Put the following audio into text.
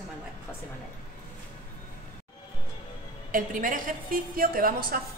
Manuel. José Manuel. El primer ejercicio que vamos a